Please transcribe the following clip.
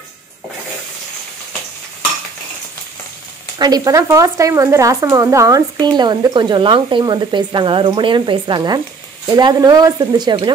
And இப்போ தான் first time வந்து ராசம்மா வந்து ஆன் ஸ்க்ரீனில் வந்து கொஞ்சம் லாங் டைம் வந்து பேசுகிறாங்க, அதாவது ரொம்ப நேரம் பேசுகிறாங்க. ஏதாவது நர்வஸ் இருந்துச்சு அப்படின்னா.